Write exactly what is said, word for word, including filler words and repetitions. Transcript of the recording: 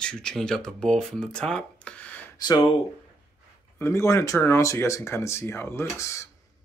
To change out the bulb from the top. So let me go ahead and turn it on so you guys can kind of see how it looks.